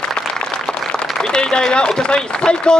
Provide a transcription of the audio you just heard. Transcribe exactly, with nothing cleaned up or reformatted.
見ていただいたお客さんに最高。